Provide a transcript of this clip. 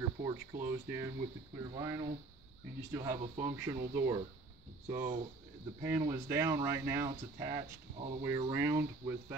Your porch closed in with the ClearVinyl, and you still have a functional door. So the panel is down right now. It's attached all the way around with